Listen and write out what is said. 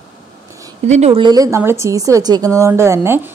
ഇതിന്റെ ഉള്ളിൽ നമ്മൾ ചീസ് വെച്ചേക്കുന്നത് കൊണ്ട് തന്നെ